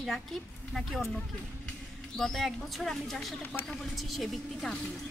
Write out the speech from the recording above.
রাকিব নাকি অন্য কেউ? গত এক বছর আমি যার সাথে কথা বলেছি সেই ব্যক্তিটা আপনি।